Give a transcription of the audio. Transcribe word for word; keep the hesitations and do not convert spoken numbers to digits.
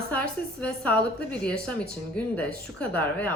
Kansersiz ve sağlıklı bir yaşam için günde şu kadar veya